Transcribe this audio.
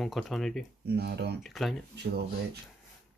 Want Cortana, do you? No, I don't. Decline it. She little bitch.